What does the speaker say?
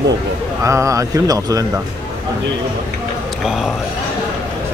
먹어. 아, 기름장 없어도 된다. 아.